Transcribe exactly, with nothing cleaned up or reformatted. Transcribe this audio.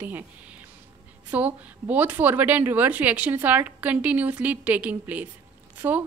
हैं। So both forward and reverse reactions are continuously taking place. So.